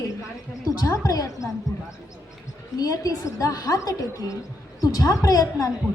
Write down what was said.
तुझ्या प्रयत्नांपुढे. नियतीसुद्धा हात टेकेल तुझ्या प्रयत्नांपुढे.